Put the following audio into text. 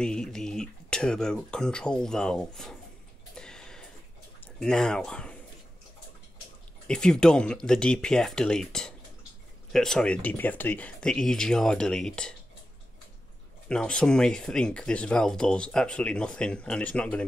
The turbo control valve. Now, if you've done the DPF delete, sorry, the DPF delete, the EGR delete, now some may think this valve does absolutely nothing and it's not going to